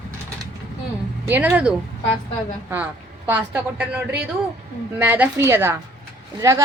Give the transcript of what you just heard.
ಏನದದು? Pasta ಅದ. ಹಾ, pasta ಕೊಟ್ಟಾರ ನೋಡ್ರಿ. ಇದು ಮ್ಯಾದ ಫ್ರೀ ಅದ ಇದ್ರಾಗ.